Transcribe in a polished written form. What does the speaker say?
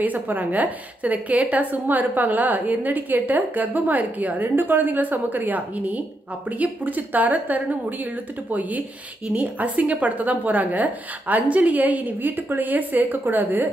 பேச போறாங்க. இதை கேட்டா சும்மா இருப்பாங்களா? என்னடி கேட்ட, கர்ப்பமா இருக்கியா, ரெண்டு குழந்தைங்கள சுமக்கிறியா, இனி அப்படியே பிடிச்சி தர தரன்னு முடி இழுத்துட்டு போய் இனி அசிங்கப்படுத்த தான் போறாங்க. அஞ்சலியை இனி வீட்டுக்குள்ளேயே சேர்க்கக்கூடாது.